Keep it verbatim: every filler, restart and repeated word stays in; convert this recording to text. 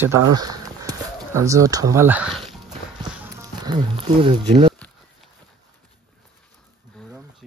དང ང ཚོ གྲོང པ ལ।